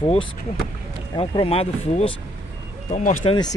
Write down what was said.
Fosco, é um cromado fosco. Estão mostrando esse